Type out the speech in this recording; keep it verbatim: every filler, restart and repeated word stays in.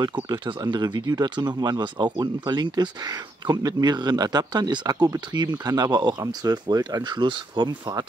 Guckt euch das andere Video dazu nochmal an, was auch unten verlinkt ist. Kommt mit mehreren Adaptern, ist akkubetrieben, kann aber auch am zwölf Volt Anschluss vom Fahrzeug